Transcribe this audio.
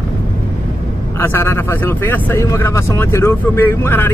As araras fazendo festa e uma gravação anterior eu filmei uma arara.